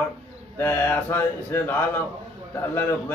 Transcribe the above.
تے اساں اس نے نال ہاں، تے اللہ نے حکم۔